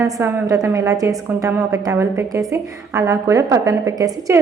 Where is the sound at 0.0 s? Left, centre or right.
Centre.